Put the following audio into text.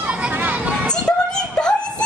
自撮り大